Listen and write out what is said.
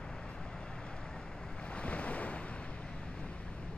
(no speech)